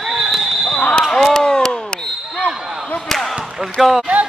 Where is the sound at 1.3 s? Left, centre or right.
Centre.